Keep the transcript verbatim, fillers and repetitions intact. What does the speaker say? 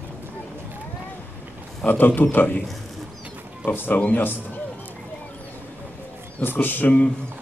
A to tutaj powstało miasto. W związku z czym